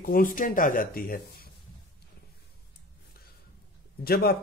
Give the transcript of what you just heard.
Constant आ जाती है। जब आप।